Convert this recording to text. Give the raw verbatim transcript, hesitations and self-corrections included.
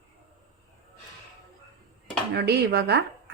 ನೋಡಿ, ಇವಾಗ.